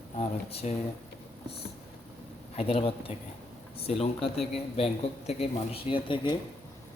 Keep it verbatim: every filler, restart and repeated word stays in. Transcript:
আর হচ্ছে হায়দ্রাবাদ থেকে, শ্রীলঙ্কা থেকে, ব্যাংকক থেকে, মালয়েশিয়া থেকে।